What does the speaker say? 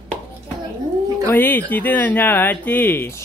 Ua ib ci twb nyab lawm ci.